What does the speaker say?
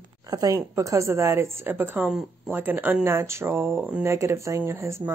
I think because of that, it's become like an unnatural negative thing in his mind.